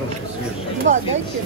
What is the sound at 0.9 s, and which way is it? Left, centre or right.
Speech, right.